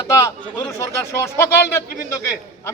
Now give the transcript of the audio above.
নেতা নুরু সরকার সহ সকল নেতৃবৃন্দকে।